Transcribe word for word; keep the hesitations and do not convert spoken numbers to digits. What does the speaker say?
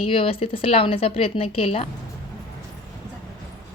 व्यवस्थित असं लावण्याचा प्रयत्न केला.